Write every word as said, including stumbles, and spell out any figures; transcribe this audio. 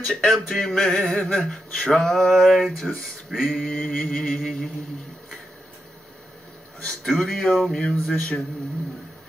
Empty men try to speak. A studio musician.